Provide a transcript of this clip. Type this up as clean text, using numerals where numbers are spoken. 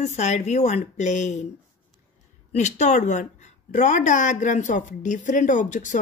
Side view and plane. Next third one, draw diagrams of different objects.